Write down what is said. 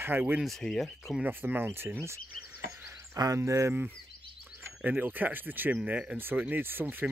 High winds here coming off the mountains, and it'll catch the chimney, and so it needs something.